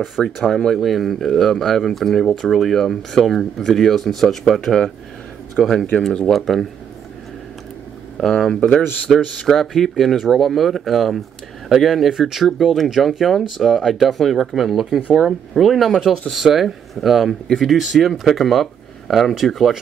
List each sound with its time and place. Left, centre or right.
0.4 s speech: centre
5.6 s speech: centre
8.2 s speech: centre
8.5 s speech: left
9.2 s speech: centre